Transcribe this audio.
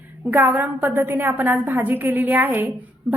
गावरान पद्धतीने आपण आज भाजी केलेली आहे.